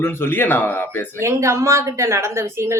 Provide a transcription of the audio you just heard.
சொல்லியே நான் பேசுறேன். எங்க அம்மா கிட்ட நடந்த விஷயங்கள்.